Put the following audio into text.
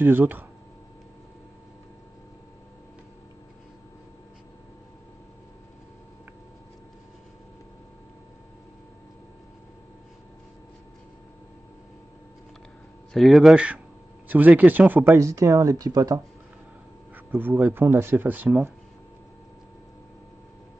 Des autres. Salut le Bosch. Si vous avez des questions, faut pas hésiter, hein, les petits potes. Hein. Je peux vous répondre assez facilement.